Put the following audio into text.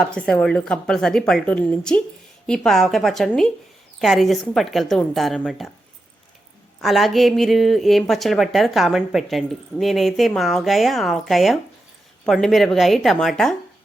చేసేవాళ్ళు కంపల్సరీ పల్లెటూరు నుంచి ఈ ఆవకాయ పచ్చడిని క్యారీ చేసుకుని పట్టుకెళ్తూ ఉంటారన్నమాట. అలాగే మీరు ఏం పచ్చడి పట్టారో కామెంట్ పెట్టండి. నేనైతే మావకాయ, ఆవకాయ, పండు మిరపకాయ, టమాటా.